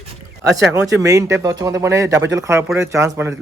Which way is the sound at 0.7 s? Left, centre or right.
Centre.